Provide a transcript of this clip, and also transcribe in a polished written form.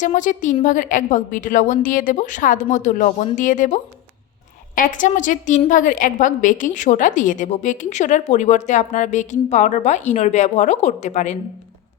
চামচের 3 ভাগের 1 ভাগ বিট লবণ দিয়ে দেবো, স্বাদ মতো লবণ দিয়ে দেবো। 1 চামচের 3 ভাগের 1 ভাগ বেকিং সোডা দিয়ে দেবো। বেকিং সোডার পরিবর্তে আপনারা বেকিং পাউডার বা ইনোর ব্যবহারও করতে পারেন।